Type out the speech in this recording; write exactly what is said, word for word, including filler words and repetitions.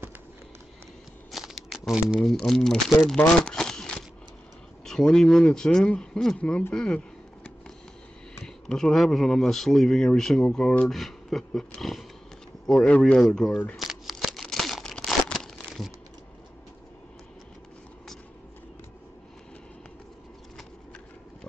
I'm in, I'm in my third box. twenty minutes in. Eh, not bad. That's what happens when I'm not sleeving every single card. Or every other card.